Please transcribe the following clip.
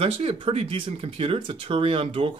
It's actually a pretty decent computer. It's a Turion dual